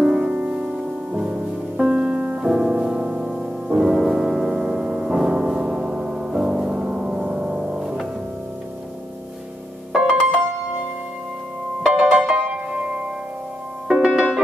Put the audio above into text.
(no speech)